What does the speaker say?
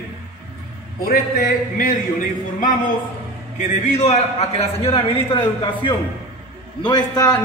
Por este medio le informamos que debido a que la señora ministra de Educación no está.